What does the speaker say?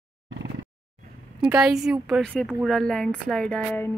Guys ये ऊपर से पूरा लैंडस्लाइड आया है।